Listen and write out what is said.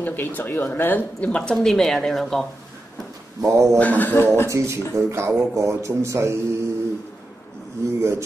咗幾嘴喎，你密針啲咩啊？你兩個？冇，我問佢，我支持佢搞嗰個中西醫嘅。